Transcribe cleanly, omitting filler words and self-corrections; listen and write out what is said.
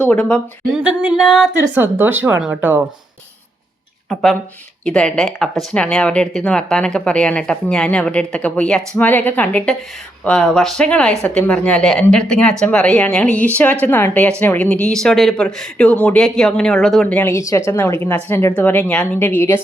കൂടുമ്പം എന്തെന്നില്ലാത്തൊരു സന്തോഷമാണ് കേട്ടോ. അപ്പം ഇതായിട്ട് അപ്പച്ചനാണെങ്കിൽ അവരുടെ അടുത്തിരുന്ന് വർത്താനൊക്കെ പറയാണ് കേട്ടോ. അപ്പം ഞാൻ അവരുടെ അടുത്തൊക്കെ പോയി അച്ഛന്മാരെയൊക്കെ കണ്ടിട്ട് വർഷങ്ങളായി സത്യം പറഞ്ഞാൽ. എന്റെ അടുത്ത് ഇങ്ങനെ അച്ഛൻ പറയുകയാണ്, ഞങ്ങൾ ഈശോ അച്ഛൻ എന്നാണ് കേട്ടോ ഈ അച്ഛനെ വിളിക്കുന്നത്. ഈശോയുടെ ഒരു മുടിയൊക്കെ അങ്ങനെ ഉള്ളത് കൊണ്ട് ഞങ്ങൾ ഈശോ അച്ഛൻ എന്നാണ് വിളിക്കുന്നത്. അച്ഛൻ എന്റെ അടുത്ത് പറയാം, ഞാൻ നിന്റെ വീഡിയോസ്.